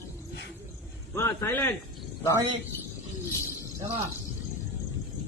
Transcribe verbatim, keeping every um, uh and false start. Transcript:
வா, சைலன்ஸ். ஏமா.